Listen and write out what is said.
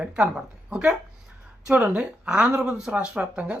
కనపడతాయి. ఓకే, చూడండి, ఆంధ్రప్రదేశ్ రాష్ట్ర వ్యాప్తంగా.